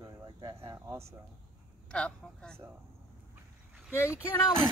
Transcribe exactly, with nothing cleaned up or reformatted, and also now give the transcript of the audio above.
Really like that hat also. Oh, okay. So. Yeah, you can't always.